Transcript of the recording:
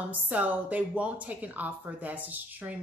So they won't take an offer that's extremely